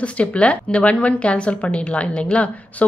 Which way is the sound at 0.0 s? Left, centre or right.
Left.